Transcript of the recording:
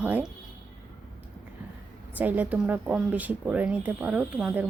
হয়। চাইলে তোমরা কম বেশি করে নিতে পারো তোমাদের।